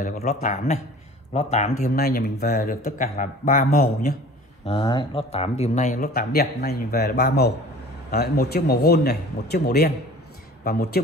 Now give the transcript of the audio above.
Là con lót 8 này. Lót 8 thì hôm nay nhà mình về được tất cả là ba màu nhá. Đấy, lót 8 thì hôm nay lót 8 đẹp, hôm nay mình về là ba màu. Đấy, một chiếc màu gold này, một chiếc màu đen và một chiếc.